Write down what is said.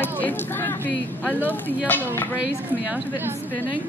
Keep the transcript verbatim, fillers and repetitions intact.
It could be, I love the yellow rays coming out of it and spinning.